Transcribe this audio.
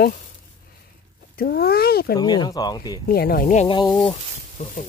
ด้วยเพิ่น ตัวเมียทั้งสองติ เมียน้อยเมียใหญ่ ตัวผู